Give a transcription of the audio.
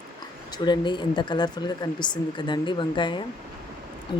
చూడండి ఎంత కలర్ఫుల్గా కనిపిస్తుంది కదండి వంకాయ.